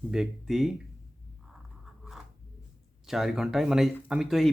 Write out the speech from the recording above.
ব্যক্তি 4 ঘন্টায়, মানে আমি তো এই